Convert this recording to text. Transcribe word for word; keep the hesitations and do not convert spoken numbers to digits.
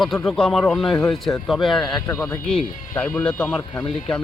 কতটুকু আমার অন্যায় হয়েছে। তবে একটা কথা কি, তাই বলে তো আমার ফ্যামিলিকে আমি।